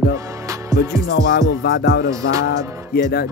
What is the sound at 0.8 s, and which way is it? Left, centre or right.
Music, right.